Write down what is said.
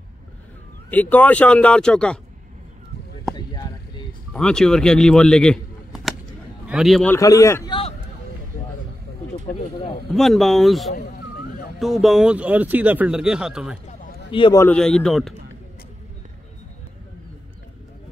एक और शानदार चौका। 5 ओवर की अगली बॉल लेके, और ये बॉल खड़ी है। 1 बाउंस, 2 बाउंस और सीधा फील्डर के हाथों में। ये बॉल हो जाएगी डॉट।